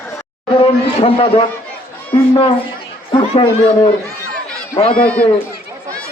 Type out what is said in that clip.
সাধারণ সম্পাদক 3 নং কুর্শা ইউনিয়নের মহোদয়কে।